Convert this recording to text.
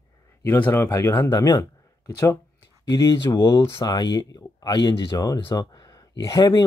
이런 사람을 발견한다면, 그쵸? It is worth ing죠. 그래서 이 having.